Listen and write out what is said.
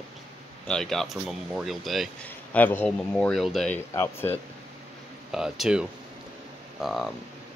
That I got for Memorial Day. I have a whole Memorial Day outfit, too.